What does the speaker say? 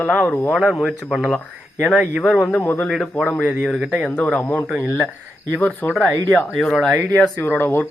அவர் owner முயற்சி பண்ணலாம். ஏன்னா இவர் வந்து முதலீடு போட முடியாது, இவர்கிட்ட எந்த ஒரு அமௌண்ட்டும் இல்லை. இவர் சொல்கிற ஐடியா, இவரோட ஐடியாஸ், இவரோட ஒர்க்.